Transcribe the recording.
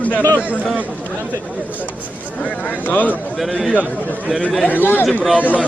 There is a huge problem.